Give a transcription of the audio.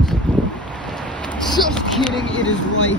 Just kidding, it is right.